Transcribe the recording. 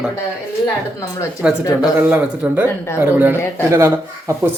ഇവിടെ എല്ലായിടത്തും നമ്മൾ വെച്ചിട്ടുണ്ട്. അതെല്ലാം വെച്ചിട്ടുണ്ട്. അടിപൊളിയാണ്. പിന്നെ അതാണ് അപ്പു.